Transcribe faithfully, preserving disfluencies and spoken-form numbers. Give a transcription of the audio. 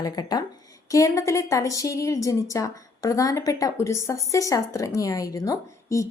കാലഘട്ടം. കേരളത്തിലെ തലശ്ശേരിയിൽ ജനിച്ച പ്രധാനപ്പെട്ട ഒരു സസ്യശാസ്ത്രജ്ഞയായിരുന്നു ഇ.